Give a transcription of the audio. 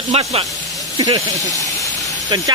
Mas, Pak. Kencang.